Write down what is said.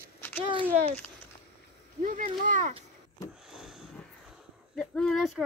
There he is. You've been lost. Look at this girl.